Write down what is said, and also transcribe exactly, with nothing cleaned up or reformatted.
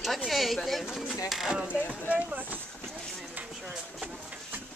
Okay, thank you. Thank you very much.